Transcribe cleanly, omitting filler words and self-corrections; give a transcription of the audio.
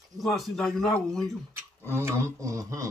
Go and sit down. You know I will win you.